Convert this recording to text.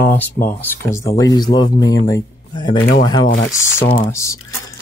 Sauce Boss, because the ladies love me and they know I have all that sauce.